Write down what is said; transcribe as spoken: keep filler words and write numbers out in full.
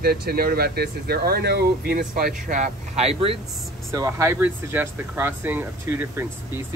That to note about this is there are no Venus flytrap hybrids. So a hybrid suggests the crossing of two different species.